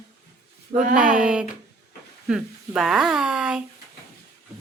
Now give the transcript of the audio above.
Good night, bye.